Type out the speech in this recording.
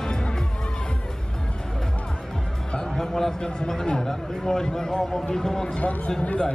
Dann fangen wir das Ganze mal an hier. Dann bringen wir euch mal rauf auf die 25 Meter.